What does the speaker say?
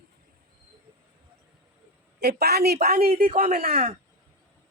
এই পানি পানি দি কমে না।